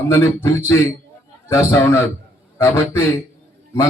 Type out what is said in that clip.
అందరినీ పిలిచి చేస్తా ఉన్నాడు. కాబట్టి మన